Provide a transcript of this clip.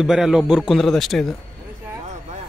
ಬರೀ ಅಲ್ಲಿ ಒಬ್ಬರು ಕುಂದ್ರದಷ್ಟೇ ಇದು.